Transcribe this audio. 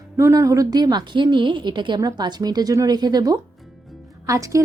নুন আর হলুদ দিয়ে মাখিয়ে নিয়ে এটাকে আমরা 5 মিনিটের জন্য রেখে দেব। আজকের